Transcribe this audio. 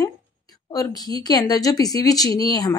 और घी के अंदर जो पिसी हुई चीनी है हमारी।